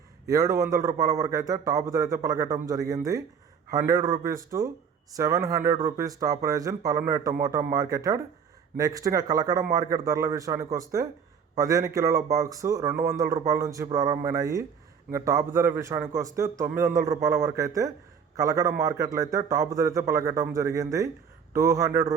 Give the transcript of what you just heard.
700 రూపాయల వరకు అయితే టాప్ ధర అయితే పలకటం జరిగింది. ₹100 to ₹700 top price in Palamaner tomato market. Next ఇంకా కలకడ మార్కెట్ ధరల విషయానికి వస్తే 15 కిలోల బాక్సు 200 రూపాయల నుంచి ప్రారంభమైనాయి. ఇంకా టాప్ ధర విషయానికి వస్తే 900 రూపాయల వరకు అయితే కలకడ మార్కెట్లో అయితే టాప్ ధర అయితే పలకటం జరిగింది. 200.